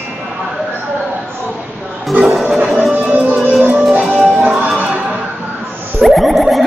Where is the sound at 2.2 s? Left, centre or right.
Centre.